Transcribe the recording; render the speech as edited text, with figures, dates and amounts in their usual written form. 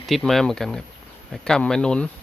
ติดมาเหมือนกันครับ ไม้ก้ำไม้นุน